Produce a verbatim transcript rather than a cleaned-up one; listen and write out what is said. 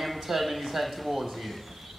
Him turning his head towards you.